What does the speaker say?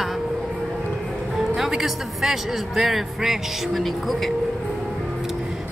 No, because the fish is very fresh when they cook it.